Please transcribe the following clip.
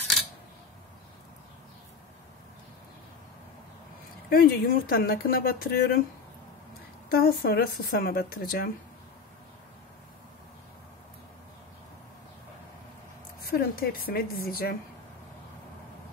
Önce yumurtanın akına batırıyorum. Daha sonra susama batıracağım. Fırın tepsime dizeceğim.